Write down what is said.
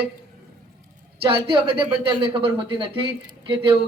ચાલતી વખતે પણ તેમને ખબર હોતી નથી કે તેઓ.